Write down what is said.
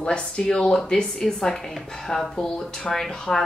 Celestial. This is like a purple toned highlighter.